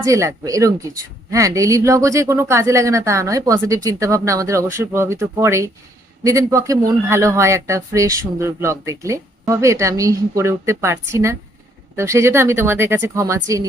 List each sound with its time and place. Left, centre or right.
0.0 s speech: centre